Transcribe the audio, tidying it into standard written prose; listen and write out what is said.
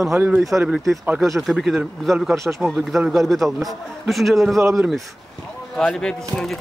Halil ve İsa ile birlikteyiz. Arkadaşlar tebrik ederim. Güzel bir karşılaşma oldu. Güzel bir galibiyet aldınız. Düşüncelerinizi alabilir miyiz? Galibiyet için önce